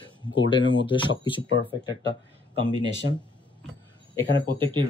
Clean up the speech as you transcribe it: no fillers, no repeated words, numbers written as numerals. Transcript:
গোল্ডেনের মধ্যে সবকিছু পারফেক্ট একটা কম্বিনেশন। এখানে প্রত্যেকটি।